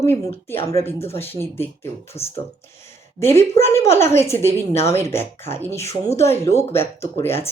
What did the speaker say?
মূর্তি আমরা বিন্ধ্যবাসিনীর দেখতে অভ্যস্ত। দেবী পুরাণে বলা হয়েছে দেবীর নামের ব্যাখ্যা, ইনি সমুদয় লোক ব্যাপ্ত করে আছেন।